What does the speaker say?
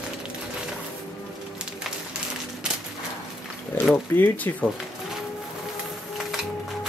They look beautiful.